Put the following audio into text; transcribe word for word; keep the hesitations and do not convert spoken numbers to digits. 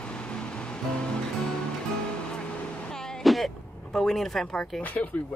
Hi. But we need to find parking. We